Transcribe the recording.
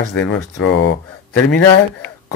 De nuestro terminal.